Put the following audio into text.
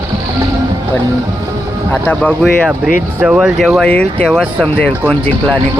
पण आता बघूया, ब्रिज जवळ जेव्हा येईल तेव्हाच समजेल कोण जिंकला आणि.